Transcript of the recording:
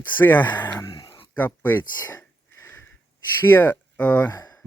Це капець. Ще.